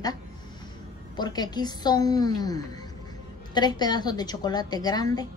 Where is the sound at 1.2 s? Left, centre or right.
Centre.